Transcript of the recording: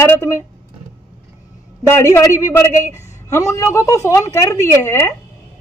भारत में, दाढ़ी वाड़ी भी बढ़ गई। हम उन लोगों को फोन कर दिए हैं।